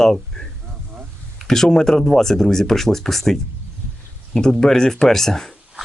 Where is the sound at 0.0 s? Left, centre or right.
Centre.